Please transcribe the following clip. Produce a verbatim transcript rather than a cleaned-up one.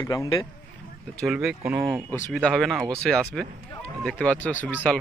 গ্রাউন্ডে তো চলবে, কোনো অসুবিধা হবে না, অবশ্যই আসবে। দেখতে পাচ্ছ সুবিশাল।